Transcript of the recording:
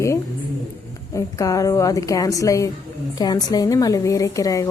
Car అది cancel అయింది. మళ్ళీ వేరే కిరాయి.